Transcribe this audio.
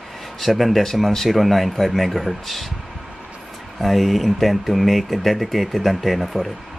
7.095 MHz. I intend to make a dedicated antenna for it.